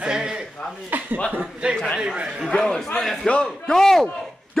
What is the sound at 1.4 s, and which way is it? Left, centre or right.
Speech, centre.